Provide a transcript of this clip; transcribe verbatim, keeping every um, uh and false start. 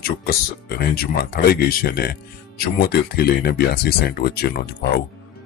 ચોક્કસ રેન્જમાં અથડાઈ ગઈ છે અને ચુમ્મોતેરથી લઈને બ્યાસી સેન્ટ વચ્ચેનો જ ભાવ.